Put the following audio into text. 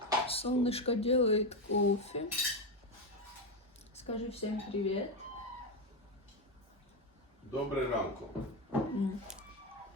Солнышко делает кофе. Скажи всем привет. Добрий ранку.